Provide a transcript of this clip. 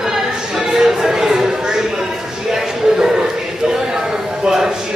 She actually. But she.